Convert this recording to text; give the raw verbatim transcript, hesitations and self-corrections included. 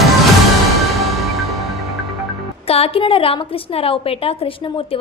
Kakinada Ramakrishna Raopeta Krishnamurthy.